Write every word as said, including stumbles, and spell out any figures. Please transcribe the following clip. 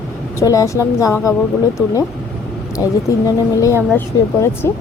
চলে আসলাম জামা কাপড়গুলো তুলে। এই যে তিনজনে মিলেই আমরা শুয়ে পড়েছি।